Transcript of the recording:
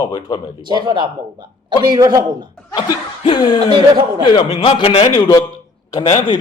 ပဲထွက်မယ်လေကွာ။ ချဲထွက်တာမဟုတ်ဘူးဗျအသေးတော့ထွက်ကုန်တာ။ အသေး အသေးတော့ထွက်ကုန်တာ။ ဟဲ့မင်းငါကနန်းနေတော့ကနန်းသေး။